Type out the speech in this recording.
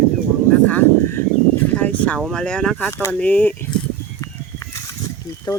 หลวงนะคะ ได้เสามาแล้วนะคะ ตอนนี้ กี่ต้น